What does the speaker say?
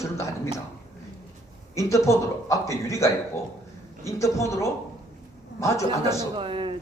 주는 거 아닙니다. 인터폰으로 앞에 유리가 있고 인터폰으로 마주 앉아서.